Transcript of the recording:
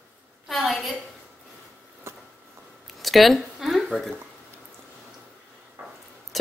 I like it. It's good? Mm-hmm. Very good.